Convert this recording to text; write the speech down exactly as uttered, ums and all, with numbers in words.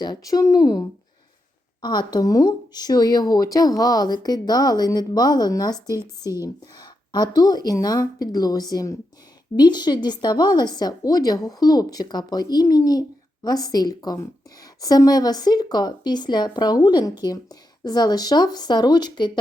Чому? А тому, що його тягали, кидали недбало на стільці, а то і на підлозі. Більше діставалося одягу хлопчика по імені Василько. Саме Василько після прогулянки залишав сорочки.